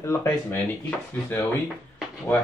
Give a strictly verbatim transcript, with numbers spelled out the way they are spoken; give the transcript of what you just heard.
القسمة، يعني x يساوي.